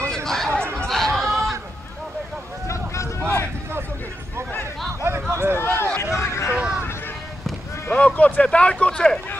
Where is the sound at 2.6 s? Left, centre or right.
Left.